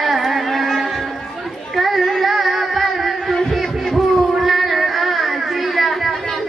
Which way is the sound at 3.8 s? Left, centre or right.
Centre.